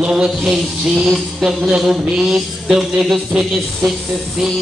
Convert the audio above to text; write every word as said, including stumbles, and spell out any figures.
Lowercase G's, them little me's, them niggas picking sticks and seeds.